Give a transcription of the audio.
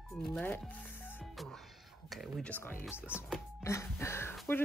Okay, we're just gonna use this one. We're just